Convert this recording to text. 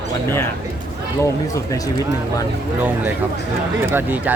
วันเนี้ยโล่งที่สุดในชีวิตหนึ่งวัน โล่งเลยครับ แล้วก็ดีใจ